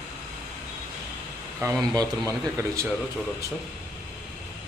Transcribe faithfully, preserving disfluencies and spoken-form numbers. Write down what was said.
Common bathroom మనకి ఇక్కడ ఇచ్చారు, చూడొచ్చు.